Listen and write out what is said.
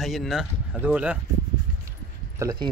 هينا هذولا 30.